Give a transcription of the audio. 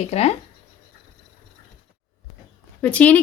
சேர்க்குறேன். இப்போ சீனி.